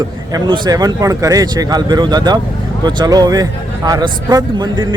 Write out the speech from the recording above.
એમનું સેવન પણ કરે છે કાલભૈરવ દાદા. તો ચલો હવે આ રસપ્રદ મંદિરની.